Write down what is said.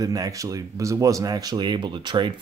Wasn't actually able to trade.